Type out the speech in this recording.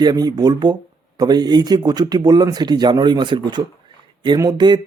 আমি বলবো। তবে এই যে গোচরটি বললাম সেটি জানুয়ারি মাসের গোচর। এর মধ্যে